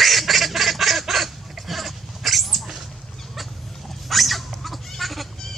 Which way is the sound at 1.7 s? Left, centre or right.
Centre.